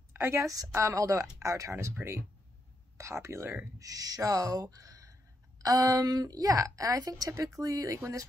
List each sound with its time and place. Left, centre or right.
0.1 s a woman's voice: right
3.8 s a woman's voice: right